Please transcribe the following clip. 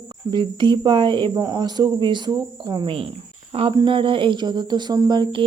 বৃদ্ধি পায় এবং অসুখ বিসুখ কমে। আপনারা এই চতুর্থ সোমবারকে।